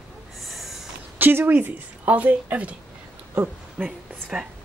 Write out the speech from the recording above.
Cheesy Wheezies all day, every day. Oh man, that's fat.